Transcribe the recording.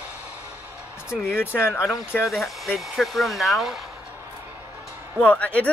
Just U-turn. I don't care. They Trick Room now. Well, it